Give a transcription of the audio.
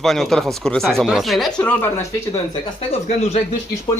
Telefon skurwysyn Stary, to jest zamulacz. najlepszy rollbar na świecie do NCK, z tego względu, że gdyż iż.